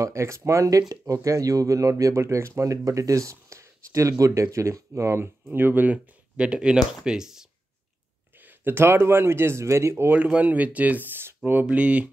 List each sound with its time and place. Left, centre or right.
0.0 s speech: right
5.2 s speech: right
6.3 s speech: centre
8.4 s speech: right
10.0 s speech: right
11.6 s speech: right